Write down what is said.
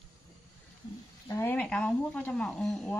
Đấy, mẹ cắm ống hút vào cho mà uống.